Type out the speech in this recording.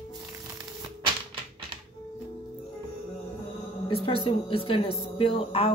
This person is going to spill out.